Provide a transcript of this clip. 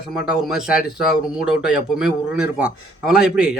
மாட்டான், ஒரு மாதிரி சாடிஸ்டாக ஒரு மூட் அவுட்டாக எப்போவுமே உருன்னு இருப்பான். அவன்லாம் எப்படி?